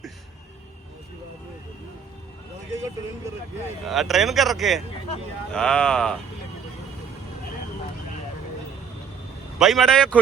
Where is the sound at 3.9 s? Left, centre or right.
Centre.